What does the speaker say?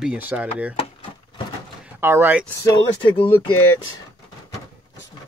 Be inside of there. All right, so let's take a look at.